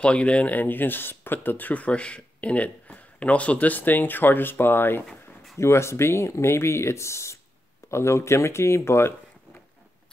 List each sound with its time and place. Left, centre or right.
0.0 s speech: left
5.6 s speech: left